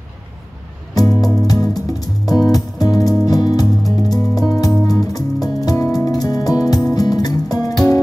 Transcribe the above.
(no speech)